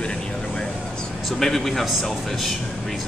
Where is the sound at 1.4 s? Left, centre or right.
Centre.